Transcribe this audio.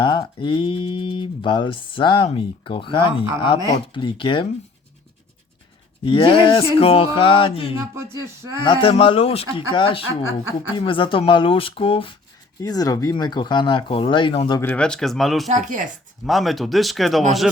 I balsamik, kochani, No, a mamy? Pod plikiem jest, 10 kochani. Złotych na pocieszenie. Na te maluszki, Kasiu. Kupimy za to maluszków i zrobimy, kochana, kolejną dogryweczkę z maluszków. Tak jest. Mamy tu dyszkę, dołożymy.